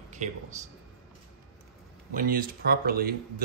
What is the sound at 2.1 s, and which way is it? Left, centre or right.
Speech, right.